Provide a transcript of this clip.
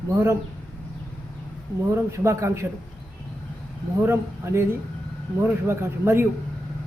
మొహరం శుభాకాంక్షలు. మొహరం అనేది మొహరం శుభాకాంక్షలు. మరియు.